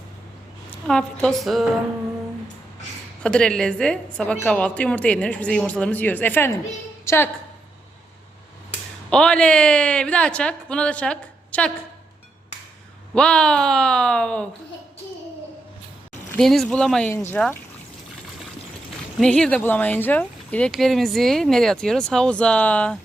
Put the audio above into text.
Afiyet olsun. Hıdrellez'de sabah kahvaltı yumurta yenirmiş. Bize yumurtalarımızı yiyoruz. Efendim çak. Oley! Bir daha çak. Buna da çak. Çak. Wow! Deniz bulamayınca, nehir de bulamayınca bileklerimizi nereye atıyoruz? Havuza.